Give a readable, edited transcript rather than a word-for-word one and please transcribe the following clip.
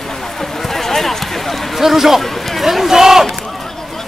Ružo! Ružo!